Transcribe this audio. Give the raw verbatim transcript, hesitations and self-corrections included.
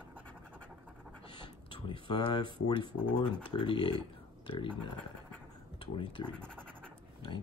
twenty-five, forty-four, and thirty-eight, thirty-nine, twenty-three, nineteen.